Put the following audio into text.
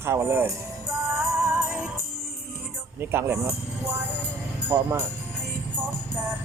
ข้าวกันเลย นี่กลางแหลมครับ เพราะมาก